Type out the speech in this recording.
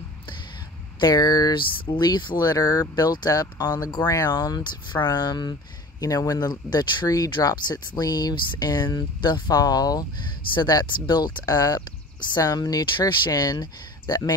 There's leaf litter built up on the ground from, you know, when the tree drops its leaves in the fall. So that's built up some nutrition that may